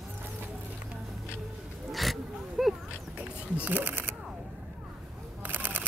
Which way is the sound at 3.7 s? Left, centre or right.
Right.